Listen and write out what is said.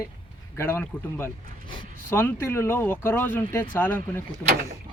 గడవని కుటుంబాలు, సొంత ఇల్లులో ఒకరోజు ఉంటే చాలనుకునే కుటుంబాలు.